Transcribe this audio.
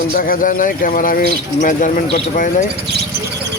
দেখা যায় নাই, ক্যামেরা আমি মেজারমেন্ট করতে পারি নাই।